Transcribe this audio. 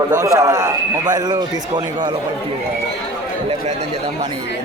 బహుశా మొబైల్ తీసుకొని లోపలికి వెళ్ళే ప్రయత్నం చేద్దాం. కానీ.